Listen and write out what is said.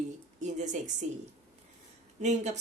intersect C 1 กับ